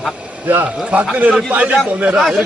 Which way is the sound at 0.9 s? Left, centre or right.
Right.